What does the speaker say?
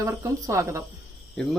ഏവർക്കും സ്വാഗതം. ഇന്ന്.